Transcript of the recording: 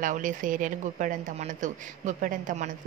Lovely serial Guppedantha Manasu. Guppedantha Manasu.